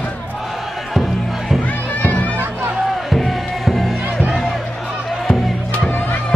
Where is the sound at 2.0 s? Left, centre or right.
Left.